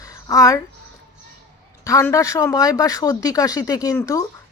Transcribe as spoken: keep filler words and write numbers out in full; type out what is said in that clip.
আর ঠান্ডার সময় বা সর্দি কাশিতে কিন্তু।